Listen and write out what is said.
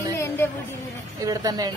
എന്റെ വീട്ടിൽ ഇവിടെ തന്നെ.